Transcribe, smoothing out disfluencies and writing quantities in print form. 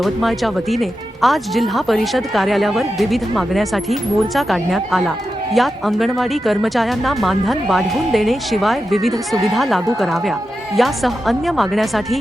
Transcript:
यवतमाळच्या वतीने आज जिल्हा परिषद कार्यालयावर विविध मागण्यासाठी मोर्चा काढण्यात आला. यात अंगणवाडी कर्मचाऱ्यांना मानधन वाढवून देणे शिवाय विविध सुविधा लागू कराव्या यासह अन्य मागण्यासाठी.